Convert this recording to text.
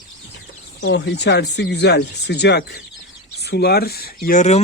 Oh, içerisi güzel, sıcak. Sular yarım.